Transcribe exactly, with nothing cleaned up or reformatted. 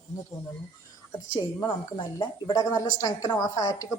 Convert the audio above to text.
എന്ന് തോന്നുന്നു. അത് ചെയ്യുമ്പോൾ നമുക്ക് നല്ല ഇവിടെയൊക്കെ നല്ല സ്ട്രെങ്തനാവും, ആ ഫാറ്റൊക്കെ.